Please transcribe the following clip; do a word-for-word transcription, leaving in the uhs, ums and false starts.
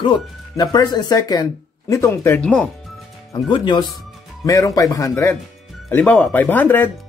root na first and second nitong third mo. Ang good news, merong five hundred. Halimbawa, five hundred.